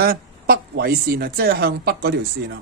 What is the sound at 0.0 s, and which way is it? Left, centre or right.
Speech, right.